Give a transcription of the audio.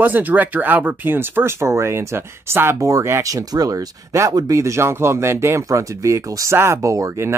Wasn't director Albert Pyun's first foray into cyborg action thrillers. That would be the Jean-Claude Van Damme fronted vehicle Cyborg in